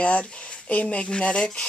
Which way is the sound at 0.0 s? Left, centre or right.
Left.